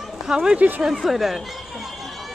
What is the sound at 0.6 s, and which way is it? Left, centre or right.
Speech, right.